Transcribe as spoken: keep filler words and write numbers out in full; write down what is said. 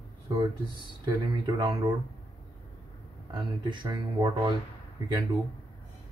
So it is telling me to download and it is showing what all you can do.